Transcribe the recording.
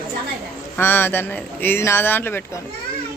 అదన్న ఇది నా దాంట్లో పెట్టుకోను.